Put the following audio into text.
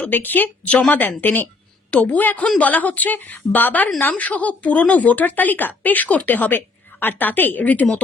দেখিয়ে জমা দেন তিনি। তবু এখন বলা হচ্ছে বাবার নাম সহ পুরনো ভোটার তালিকা পেশ করতে হবে, আর তাতেই রীতিমতো।